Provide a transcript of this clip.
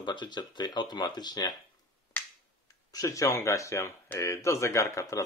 Zobaczycie, tutaj automatycznie przyciąga się do zegarka. Teraz